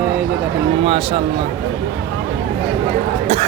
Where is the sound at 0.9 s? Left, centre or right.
Centre.